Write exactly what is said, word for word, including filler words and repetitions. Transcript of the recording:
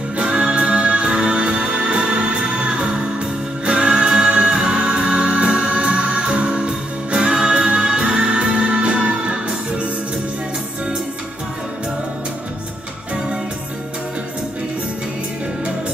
Easter dresses, choir robes, ballet slippers and beast ear.